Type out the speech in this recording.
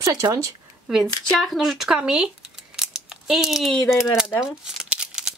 Przeciąć, więc ciach nożyczkami i dajemy radę.